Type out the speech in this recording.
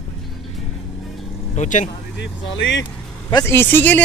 टोचन बस इसी के लिए।